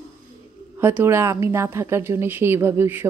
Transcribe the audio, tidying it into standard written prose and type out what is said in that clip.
হয়তো ওরা আমি না থাকার জন্য সেইভাবে উৎসব।